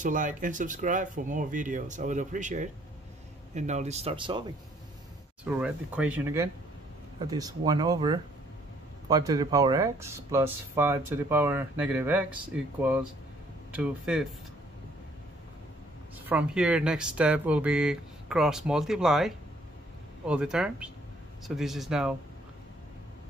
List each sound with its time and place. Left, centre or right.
0.0 s speech: right
5.4 s speech: centre
16.3 s speech: centre